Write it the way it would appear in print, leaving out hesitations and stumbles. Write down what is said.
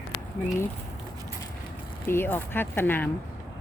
วันนี้ ตีออกภาคสนาม